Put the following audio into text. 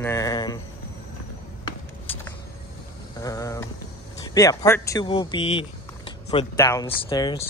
And then, but yeah, part two will be for downstairs.